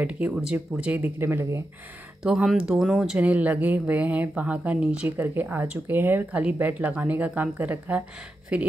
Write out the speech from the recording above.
के उर्जे पुर्जे ही दिखने में लगे हैं। तो हम दोनों जने लगे हुए हैं, वहाँ का नीचे करके आ चुके हैं, खाली बेड लगाने का काम कर रखा है। फिर।